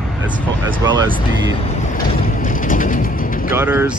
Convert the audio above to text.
As well as the gutters.